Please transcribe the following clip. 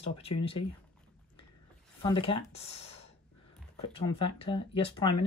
Opportunity, Thundercats, Krypton Factor, Yes Prime.